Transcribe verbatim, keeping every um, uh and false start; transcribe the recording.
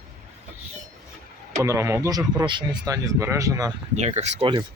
Панорама в дуже хорошому стані, збережена, ніяких сколів.